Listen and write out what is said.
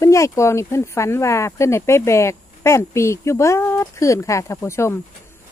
คุณยายกองนี่เพิ่นฝันว่าเพิ่นได้ไปแบกแป้นปีกอยู่เบิดคืนค่ะท่านผู้ชม